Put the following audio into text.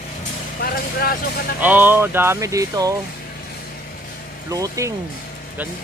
Parang braso ka na. Oh, dami dito oh. Floating. Ganda.